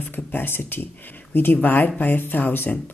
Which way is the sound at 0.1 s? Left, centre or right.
Left.